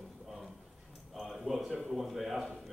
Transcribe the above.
Well, except for the ones they asked us to